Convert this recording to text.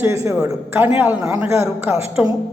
చేసేవాడు. కానీ వాళ్ళ నాన్నగారు కష్టం.